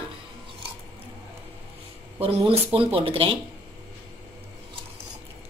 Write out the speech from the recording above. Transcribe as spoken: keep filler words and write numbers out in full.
ஒரு மூணு ஸ்பூன் போட்டுக்கிறேன்.